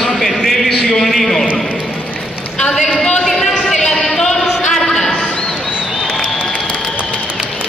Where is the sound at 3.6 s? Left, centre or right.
Left.